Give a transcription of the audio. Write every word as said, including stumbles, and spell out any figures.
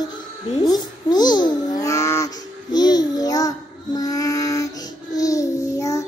Bismillahirrahmanirrahim.